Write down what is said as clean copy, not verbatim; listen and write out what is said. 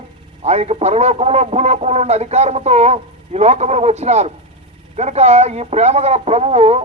ఆయనకి పరలోకంలో భూలోకంలో ఉన్న అధికారముతో ఈ లోకములోకి వచ్చినారు. కనుక ఈ ప్రేమ గల ప్రభువు.